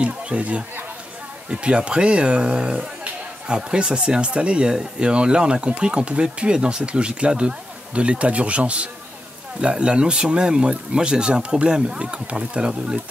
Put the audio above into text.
J'allais dire. Et puis après, ça s'est installé. Et là, on a compris qu'on pouvait plus être dans cette logique-là de l'état d'urgence. La notion même, moi j'ai un problème, et qu'on parlait tout à l'heure de